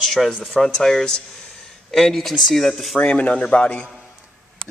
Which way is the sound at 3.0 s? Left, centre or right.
Left.